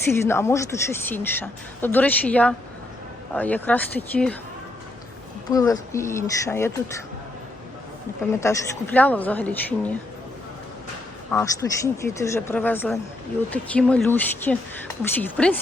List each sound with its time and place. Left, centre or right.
0.3 s a woman's voice: centre
5.5 s speech: centre
8.4 s a woman's voice: centre
11.3 s a woman's voice: centre